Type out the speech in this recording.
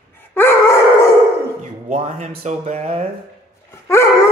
You want him so bad?